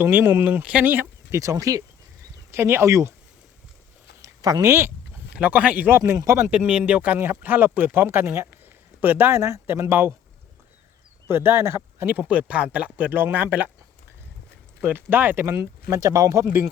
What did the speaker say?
ตรงนี้มุมหนึ่งแค่นี้ครับ ติดสองที่ แค่นี้เอาอยู่ ฝั่งนี้เราก็ให้อีกรอบหนึ่งเพราะมันเป็นเมนเดียวกันไงครับ ถ้าเราเปิดพร้อมกันอย่างเงี้ย เปิดได้นะ แต่มันเบา เปิดได้นะครับ อันนี้ผมเปิดผ่านไปละ เปิดรองน้ำไปละ เปิดได้แต่มันจะเบาเพราะมันดึง